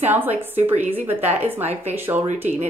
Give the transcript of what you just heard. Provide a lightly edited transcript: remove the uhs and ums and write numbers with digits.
Sounds like super easy, but that is my facial routine.